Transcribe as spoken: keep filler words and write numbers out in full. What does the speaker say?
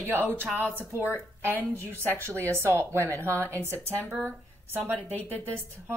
You owe child support and you sexually assault women, huh? In September, somebody, they did this.